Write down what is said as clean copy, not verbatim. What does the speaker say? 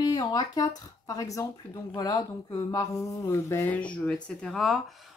En A4 par exemple, donc voilà, donc marron, beige, etc.